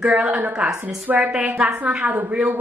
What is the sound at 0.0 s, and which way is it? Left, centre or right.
A woman's voice, right.